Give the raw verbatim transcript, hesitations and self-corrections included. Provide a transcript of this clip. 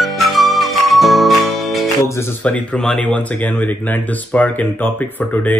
Folks, this is Farid Premani once again with Ignite the Spark, and topic for today